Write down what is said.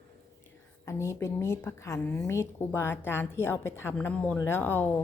อันนี้เป็นมีดพระขันมีดครูบาอาจารย์ที่เอาไปทำน้ำมนต์แล้วเอา